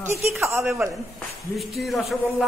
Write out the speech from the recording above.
কি কি খাওয়াবে বলেন? মিষ্টি, রসগোল্লা।